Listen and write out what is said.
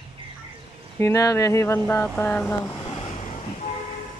हिना यही बंदा आता है ना।